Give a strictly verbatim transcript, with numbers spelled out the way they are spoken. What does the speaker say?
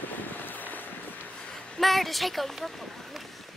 Maar dus hij kan voorkomen.